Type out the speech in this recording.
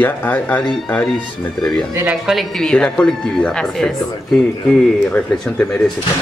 Aris Metrebian. De la colectividad. De la colectividad, perfecto. Así Es. ¿Qué reflexión te merece?